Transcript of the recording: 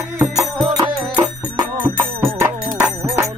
ওরে।